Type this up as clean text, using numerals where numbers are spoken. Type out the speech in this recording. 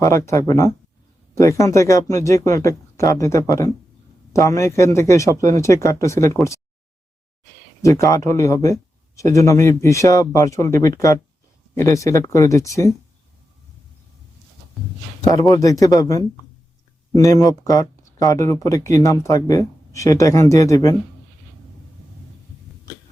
ফারাক থাকবে না। তো এখান থেকে আপনি যে কোনো একটা কার্ড নিতে পারেন। তো আমি এখান থেকে সবচেয়ে নিচে কার্ডটা সিলেক্ট করছি, যে কার্ড হলেই হবে, সেজন্য আমি visa virtual debit card এটা সিলেক্ট করে দিচ্ছি। তারপর দেখতে পাবেন name of card, কার্ডের উপরে কি নাম থাকবে সেটা এখানে দিয়ে দিবেন।